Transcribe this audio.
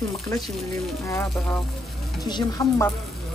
المقله تيولي هذا ها تيجي محمر.